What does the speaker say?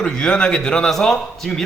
유연하게 늘어나서 지금.